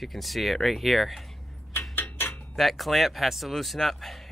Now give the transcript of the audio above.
You can see it right here. That clamp has to loosen up.